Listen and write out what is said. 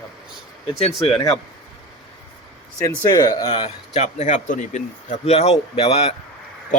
เป็นเส้นเสือนะครับ เซ็นเซอร์ จับนะครับ ตัวนี้เป็นถ้าเพื่อเขาแบบว่า